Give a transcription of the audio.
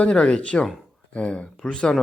불산이라고 했죠. 예, 불산은.